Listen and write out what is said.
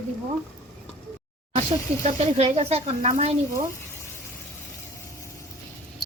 দিব। শুটকির তরকারি হয়ে গেছে, এখন নামায় নিব।